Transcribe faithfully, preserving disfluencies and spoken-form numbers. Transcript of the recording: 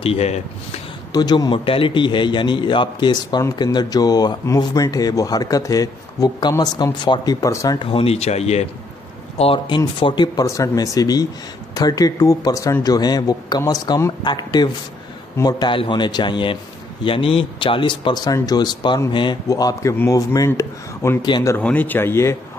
है। तो जो मोटिलिटी है, यानी आपके स्पर्म के अंदर जो मूवमेंट है, वो हरकत है, वो कम अज़ कम चालीस परसेंट होनी चाहिए। और इन चालीस परसेंट में से भी बत्तीस परसेंट जो हैं वो कम अज़ कम एक्टिव मोटाइल होने चाहिए, यानी चालीस परसेंट जो स्पर्म हैं वो आपके मूवमेंट उनके अंदर होनी चाहिए।